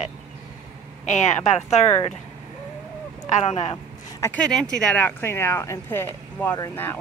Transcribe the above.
And about a third. I don't know. I could empty that out, clean it out, and put water in that one.